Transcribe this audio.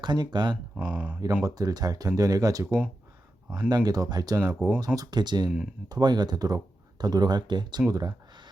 하니까 이런 것들을 잘 견뎌내 가지고 한 단계 더 발전하고 성숙해진 토박이가 되도록 더 노력할게, 친구들아.